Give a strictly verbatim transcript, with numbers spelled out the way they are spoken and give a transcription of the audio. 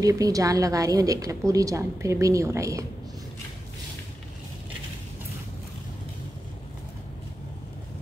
अपनी जान लगा रही हूँ, देख लो पूरी जान, फिर भी नहीं हो रहा ये।